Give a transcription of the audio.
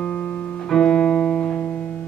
(no speech)